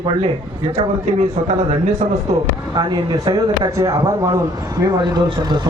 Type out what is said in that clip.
पडले, याच्यावरती मी स्वतःला धन्य समजतो आणि संयोजकाचे आभार मानून मी माझे दोन शब्द.